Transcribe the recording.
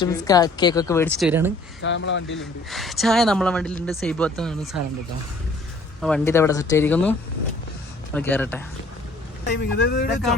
കേക്കൊക്കെ മേടിച്ചിട്ട് വരികയാണ്. ചായ നമ്മളെ വണ്ടിയിലുണ്ട്. സൈബോത്താണ് സാധനം കേട്ടോ. ആ വണ്ടി അവിടെ സെറ്റ് ആയിരിക്കുന്നു. അത് കയറട്ടെ.